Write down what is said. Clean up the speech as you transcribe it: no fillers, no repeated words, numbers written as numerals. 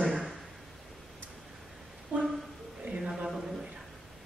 Era. Uy, he hablado donde no era.